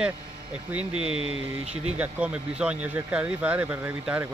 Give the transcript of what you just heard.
E quindi ci dica come bisogna cercare di fare per evitare.